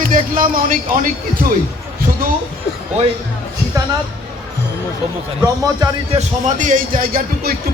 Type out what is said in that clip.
দেখলাম অনেক অনেক কিছুই, শুধু ওই সীতানাথ ব্রহ্মচারীর যে সমাধি, এই জায়গাটুকু একটু।